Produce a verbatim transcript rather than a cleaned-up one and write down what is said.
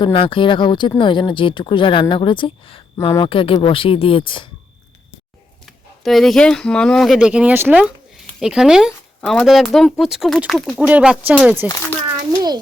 তো না খেয়ে রাখা উচিত নয়, ওই জন্য যেটুকু যা রান্না করেছি মামাকে আগে বসিয়ে দিয়েছি। তো এদিকে মানু আমাকে ডেকে নিয়ে আসলো। এখানে আমাদের একদম পুচকু পুচকু কুকুরের বাচ্চা হয়েছে। মানে।